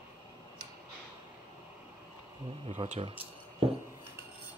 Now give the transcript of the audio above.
Được coi chưa?